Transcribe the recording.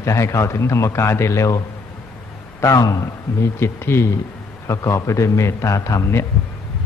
จะให้เข้าถึงธรรมกายได้เร็ว ต้องมีจิตที่ประกอบไปด้วยเมตตาธรรมเนี่ย